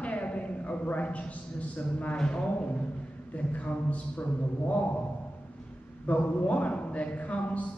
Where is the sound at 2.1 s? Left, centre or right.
Left.